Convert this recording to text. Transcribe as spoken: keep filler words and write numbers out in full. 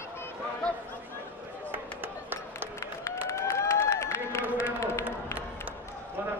Nikos Remos.